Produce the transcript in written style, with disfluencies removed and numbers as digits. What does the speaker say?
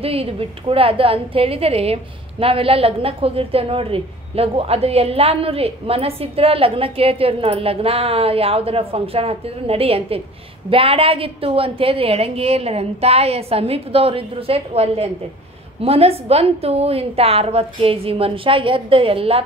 ಇದು ಬಿಟ್ಟು ಕೂಡ ಅದು ಅಂಥೇಳಿದರೆ ನಾವೆಲ್ಲ ಲಗ್ನಕ್ಕೆ ಹೋಗಿರ್ತೇವೆ ನೋಡಿರಿ. ಲಘು ಅದು ಎಲ್ಲನೂ ರೀ ಮನಸ್ಸಿದ್ರೆ ಲಗ್ನ ಕೇಳ್ತೇವೆ ರೀ ನಾವು. ಲಗ್ನ ಯಾವ್ದಾರ ಫಂಕ್ಷನ್ ಹತ್ತಿದ್ರು ನಡಿ ಅಂತೈತಿ. ಬ್ಯಾಡಾಗಿತ್ತು ಅಂಥೇಳಿದ್ರೆ ಎಡಂಗೇ ಇಲ್ಲ, ಎಂಥ ಸಮೀಪದವ್ರು ಇದ್ದರು ಸಹಿತ ಒಲ್ಲೆ ಅಂತೈತಿ. ಮನಸ್ಸು ಬಂತು ಇಂಥ 60 kg ಮನುಷ್ಯ ಎದ್ದು ಎಲ್ಲ.